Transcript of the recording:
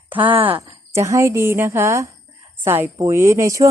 ถ้าจะให้ดีนะคะ ใส่ปุ๋ยในช่วง